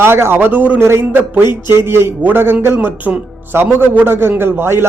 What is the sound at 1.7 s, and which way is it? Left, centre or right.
A man's voice, right.